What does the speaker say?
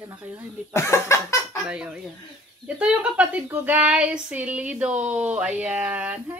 Na kayo, hindi pa ako nakapagsuklay. Ayan. Ito yung kapatid ko, guys, si Lido. Ayan. Hi.